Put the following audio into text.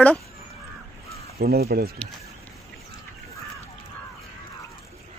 तोड़ने दो पहले इसको।